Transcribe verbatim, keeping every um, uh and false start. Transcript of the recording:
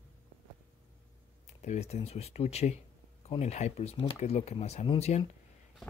Todavía está en su estuche con el HyperSmooth, que es lo que más anuncian.